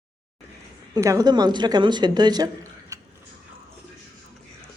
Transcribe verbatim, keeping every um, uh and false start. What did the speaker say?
দেখো তো মাংসটা কেমন সেদ্ধ হয়েছে।